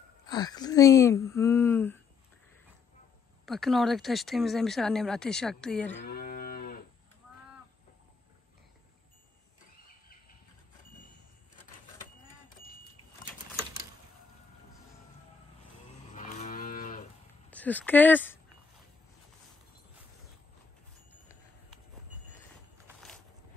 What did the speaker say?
Haklıyım. Bakın oradaki taşı temizlemişler annemin ateş yaktığı yeri. Sus kız.